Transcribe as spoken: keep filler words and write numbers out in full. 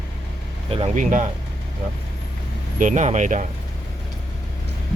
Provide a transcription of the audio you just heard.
ถอยหลังวิ่งได้นะครับ เดินหน้าไม่ได้